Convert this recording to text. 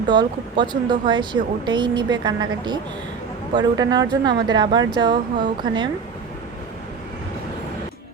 Doll খুব পছন্দ হয়, সে ওটাই নিবে, কান্নাকাটি। পরে ওটা নেওয়ার জন্য আমাদের আবার যাওয়া হয় ওখানে।